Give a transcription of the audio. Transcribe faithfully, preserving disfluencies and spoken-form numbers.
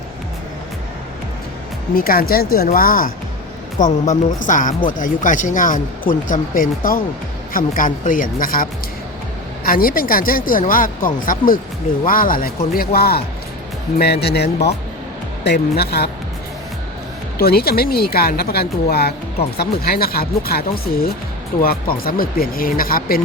มีการแจ้งเตือนว่า กล่องบำรุงรักษาหมดอายุการใช้งาน คุณจำเป็นต้องทำการเปลี่ยนนะครับ อันนี้เป็นการแจ้งเตือนว่ากล่องซับหมึก หรือว่าหลาย ๆ คนเรียกว่า maintenance box เต็มนะครับ ตัวนี้จะไม่มีการรับประกันตัวกล่องซับหมึกให้นะครับ ลูกค้าต้องซื้อตัวกล่องซับหมึกเปลี่ยนเองนะครับเป็น